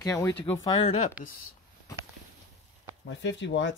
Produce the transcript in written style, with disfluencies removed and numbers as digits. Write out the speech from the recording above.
Can't wait to go fire it up. This, my 50 watts.